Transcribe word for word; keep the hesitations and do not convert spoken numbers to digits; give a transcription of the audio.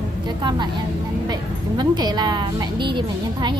Cái con lại em vẫn kể là mẹ đi thì mẹ nhìn thấy.